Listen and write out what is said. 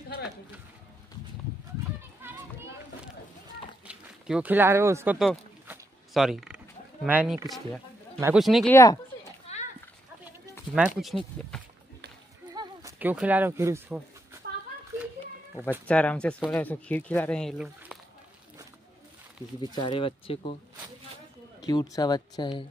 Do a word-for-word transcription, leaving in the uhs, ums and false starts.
क्यों खिला रहे हो उसको? तो सॉरी, मैं नहीं कुछ किया, मैं कुछ नहीं किया, मैं कुछ नहीं किया। क्यों खिला रहे हो फिर उसको? वो बच्चा आराम से सो रहा है, उसको खीर खिला रहे हैं ये लोग, किसी बेचारे बच्चे को। क्यूट सा बच्चा है।